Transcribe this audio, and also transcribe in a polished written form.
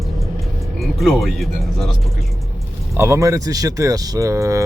Ну, кльово їде, зараз покажу. А в Америці ще теж.